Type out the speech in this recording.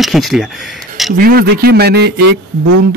खींच लिया। तो व्यूअर्स देखिए, मैंने एक बूंद